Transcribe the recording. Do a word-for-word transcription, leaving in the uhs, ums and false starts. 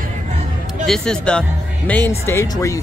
This is the main stage where you